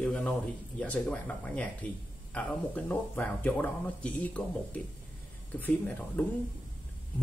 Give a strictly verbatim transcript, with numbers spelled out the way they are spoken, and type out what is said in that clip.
Piano thì giả sử các bạn đọc bản nhạc thì ở một cái nốt vào chỗ đó nó chỉ có một cái cái phím này thôi, đúng.